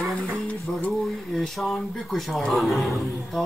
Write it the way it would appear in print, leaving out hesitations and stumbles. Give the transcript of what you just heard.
بلندی بروی ایشان بکشای.